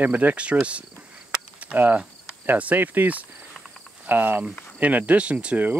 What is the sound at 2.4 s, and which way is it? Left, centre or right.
Speech, right.